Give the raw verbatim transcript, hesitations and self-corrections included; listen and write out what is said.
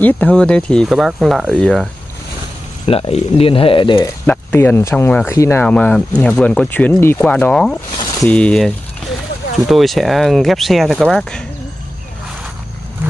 Ít hơn thế thì các bác lại lại liên hệ để đặt tiền, xong là khi nào mà nhà vườn có chuyến đi qua đó thì chúng tôi sẽ ghép xe cho các bác.